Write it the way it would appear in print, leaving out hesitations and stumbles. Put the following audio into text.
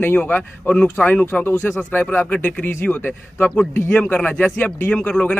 नहीं होगा और नुकसान ही नुकसान, तो उससे सब्सक्राइबर आपके डिक्रीज ही होते हैं। तो आपको डीएम करना है, जैसे ही आप डीएम कर लोगे ना।